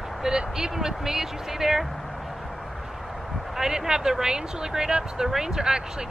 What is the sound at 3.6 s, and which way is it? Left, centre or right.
Speech, centre.